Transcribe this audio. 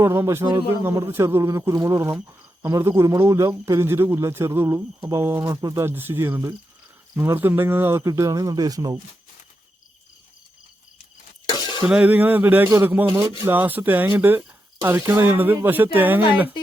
ഇടണം, പക്ഷെ നമ്മുടെ അടുത്ത് ചെറുതുള്ളൂ. പിന്നെ കുരുമുളക് ഇടണം. നമ്മുടെ അടുത്ത് കുരുമുളകും ഇല്ല, പെരിഞ്ചീരകവും ഇല്ല, ചെറുതുള്ളൂ. അപ്പോൾ ഓർമ്മപ്പെട്ട് അഡ്ജസ്റ്റ് ചെയ്യുന്നുണ്ട്. നിങ്ങളുടെ അടുത്ത് ഉണ്ടെങ്കിൽ അതൊക്കെ ഇട്ടുകയാണെങ്കിൽ നല്ല ടേസ്റ്റ് ഉണ്ടാവും. പിന്നെ ഇതിങ്ങനെ റെഡിയാക്കി എടുക്കുമ്പോൾ നമ്മൾ ലാസ്റ്റ് തേങ്ങ ഇട്ട് അരക്കണം ചെയ്യേണ്ടത്. പക്ഷെ തേങ്ങ ഇല്ല.